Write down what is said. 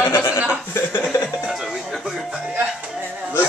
Almost enough. That's what we do. Yeah. I know.